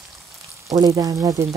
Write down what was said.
ಉಳಿದ ಅನ್ನದಿಂದ.